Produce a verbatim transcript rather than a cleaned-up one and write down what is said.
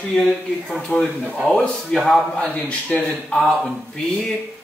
Geht von folgendem aus. Wir haben an den Stellen A und B